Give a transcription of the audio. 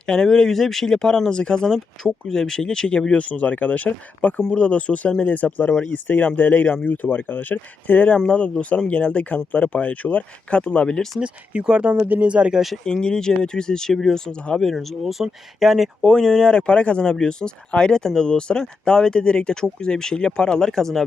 Yani böyle güzel bir şekilde paranızı kazanıp çok güzel bir şekilde çekebiliyorsunuz arkadaşlar. Bakın, burada da sosyal medya hesapları var. Instagram, Telegram, YouTube arkadaşlar. Telegram'da da dostlarım genelde kanıtları paylaşıyorlar. Katılabilirsiniz. Yukarıdan da dilinizi arkadaşlar İngilizce ve Türkçe seçebiliyorsunuz. Haberiniz olsun. Yani oyun oynayarak para kazanabiliyorsunuz. Ayrıca de dostlarım davet ederek de çok güzel bir şekilde paralar kazanabiliyorsunuz.